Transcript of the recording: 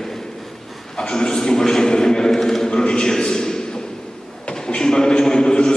A przede wszystkim właśnie ten wymiar rodzicielski. Musimy pamiętać, moi drodzy, że